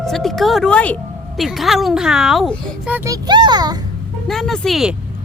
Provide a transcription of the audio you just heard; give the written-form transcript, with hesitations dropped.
สติกเกอร์ด้วย ติดข้างรองเท้า สติกเกอร์ นั่นน่ะสิ